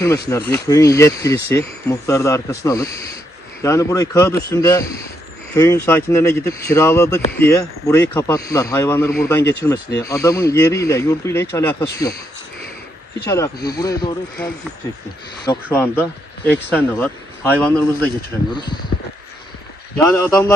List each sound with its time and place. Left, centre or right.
0.3 s speech: centre
13.3 s speech: centre
15.4 s a man's voice: centre
18.5 s speech: centre
20.0 s speech: centre